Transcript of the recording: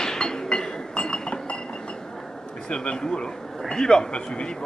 Mais c'est un vin doux alors? Liban. Pas suivi.